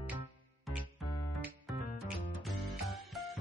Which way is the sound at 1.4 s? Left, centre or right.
Centre.